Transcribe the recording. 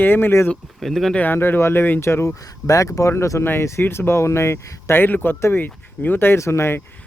ఏమీ లేదు, ఎందుకంటే ఆండ్రాయిడ్ వాళ్ళే వేయించారు. బ్యాక్ పవర్ విండోస్ ఉన్నాయి, సీట్స్ బాగున్నాయి, టైర్లు కొత్తవి న్యూ టైర్స్ ఉన్నాయి.